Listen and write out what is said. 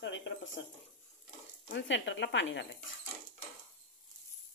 सगळीकडे पसरते, म्हणून सेंटरला पाणी घालायचं.